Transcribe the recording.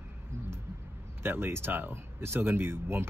that lays tile. It's still going to be one.